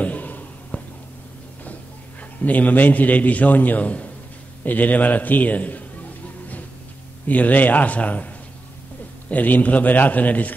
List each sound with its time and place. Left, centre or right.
0.0 s a sound: left
2.4 s a man's voice: left
7.2 s a man's voice: left
9.3 s a man's voice: left